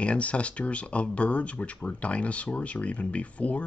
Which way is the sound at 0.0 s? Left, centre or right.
Left.